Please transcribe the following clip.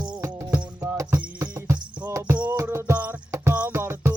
বাতি, খবরদার আমার।